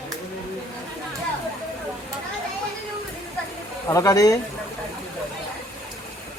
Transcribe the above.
Alokadi.